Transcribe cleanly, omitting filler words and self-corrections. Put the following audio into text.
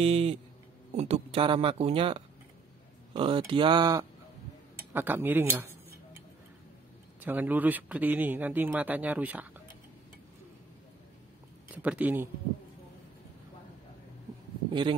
Untuk cara makunya dia agak miring ya. Jangan lurus seperti ini, nanti matanya rusak. Seperti ini. Miring.